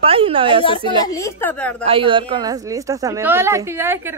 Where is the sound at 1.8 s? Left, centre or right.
Centre.